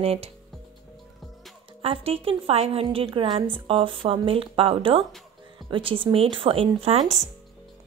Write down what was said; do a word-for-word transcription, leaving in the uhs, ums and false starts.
It. I've taken five hundred grams of uh, milk powder, which is made for infants.